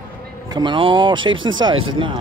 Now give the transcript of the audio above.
Come in all shapes and sizes now.